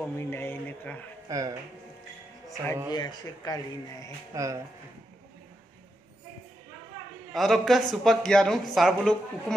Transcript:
নাই এনেকা। আজি আছে, কালি নাই। Odokké supak gíyadung sir buluk ukum.